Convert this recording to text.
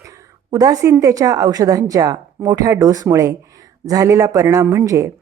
उदासीनतेच्या औषधांच्या मोठ्या डोसमुळे झालेला परिणाम म्हणजे.